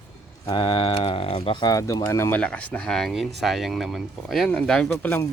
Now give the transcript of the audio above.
Baka dumaan ng malakas na hangin, sayang naman po. Ayan, ang dami pa palang.